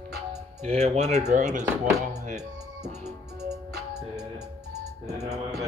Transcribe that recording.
Yeah, I want to draw this wall. Yeah. And then I went back.